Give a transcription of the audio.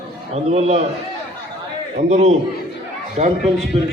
అందువల్ల అందరూ డాంపెన్ స్పిరిట్.